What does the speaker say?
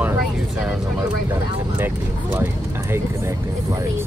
A few times I might got a connecting flight. I hate connecting flights.